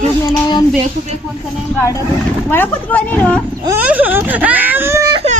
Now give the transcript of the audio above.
ಏನೋ ಬೇಕು ಬೇಕು ಅಂತಾನೆ ಹಂಗ ಆಡೋದು. ಒಳ ಕುತ್ಕೋ ನೀನು.